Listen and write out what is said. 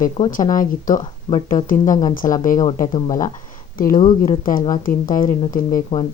ಚೆನ್ನಾಗಿತ್ತು, ಬಟ್ ತಿಂದಂಗೆ ಅನ್ಸಲ್ಲ, ಬೇಗ ಹೊಟ್ಟೆ ತುಂಬಲ್ಲ. ತೆಳುಗಿರುತ್ತೆ ಅಲ್ವಾ, ತಿಂತಾಯಿದ್ರೆ ಇನ್ನೂ ತಿನ್ನಬೇಕು ಅಂತ.